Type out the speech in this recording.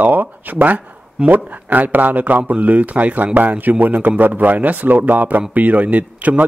ច្បាស់មុតអាចប្រើនៅក្រោមពន្លឺថ្ងៃខ្លាំងបានជាមួយនឹងកម្រិត brightness លោតដល់700 nit។ ចំណុច។